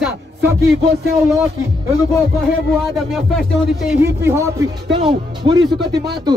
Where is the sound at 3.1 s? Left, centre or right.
Centre.